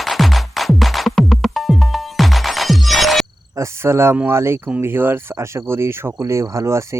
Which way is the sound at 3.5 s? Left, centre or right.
Right.